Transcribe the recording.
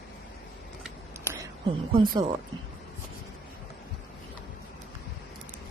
โหคนโสด